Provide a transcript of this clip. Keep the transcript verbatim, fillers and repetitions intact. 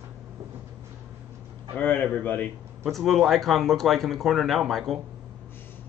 All right, everybody. What's the little icon look like in the corner now, Michael?